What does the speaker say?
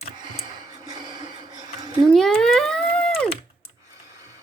No nie!